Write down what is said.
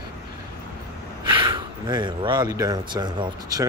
Man, Raleigh downtown off the chain.